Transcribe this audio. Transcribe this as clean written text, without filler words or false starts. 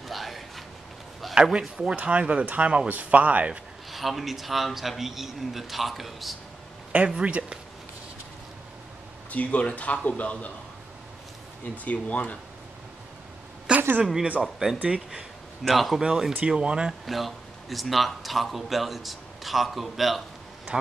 Liar. Liar. I went 4 times by the time I was 5. How many times have you eaten the tacos? Every day. Do you go to Taco Bell though? In Tijuana? That doesn't mean it's authentic. No. Taco Bell in Tijuana? No, it's not Taco Bell, it's Taco Bell.